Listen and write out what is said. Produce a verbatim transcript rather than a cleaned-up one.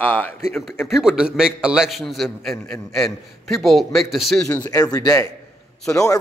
Uh, and people make elections and, and, and, and people make decisions every day. So don't ever